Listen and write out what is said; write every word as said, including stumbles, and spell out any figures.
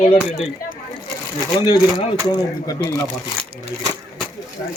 Trending. இந்த குழந்தை வைக்கிறதுனால ஸ்டோன் ஒர்க் கட்டுவீங்களா பார்த்துக்கோங்க. ஒரு ஐடியா.